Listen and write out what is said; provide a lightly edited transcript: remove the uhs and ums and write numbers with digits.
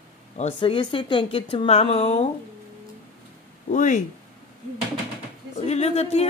Oh, so you say thank you to Mamo. Uy. You look at him.